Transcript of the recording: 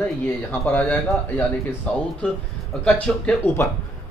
ये यहाँ पर आ जाएगा, यानी कि साउथ कच्छ के ऊपर।